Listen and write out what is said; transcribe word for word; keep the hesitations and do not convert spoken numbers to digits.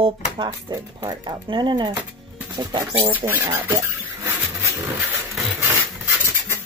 Whole plastic part out. No, no, no. Take that whole thing out. Yep.